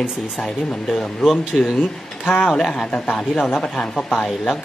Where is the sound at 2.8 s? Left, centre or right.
Left.